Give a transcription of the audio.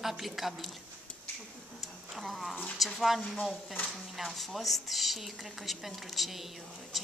Aplicabil. Ceva nou pentru mine a fost și cred că și pentru cei